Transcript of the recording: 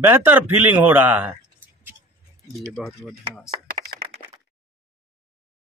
बेहतर फीलिंग हो रहा है। जी, बहुत बहुत धन्यवाद सर।